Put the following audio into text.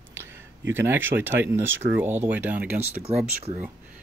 You can actually tighten this screw all the way down against the grub screw.